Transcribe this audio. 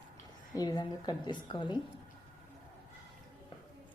ఈ విధంగా కట్ చేసుకోవాలి.